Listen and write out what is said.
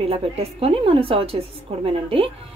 ఇలా పెట్టేసుకొని మనం సర్వ్ చేసేసుకోవడమేనండి.